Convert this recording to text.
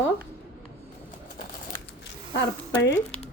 Purple.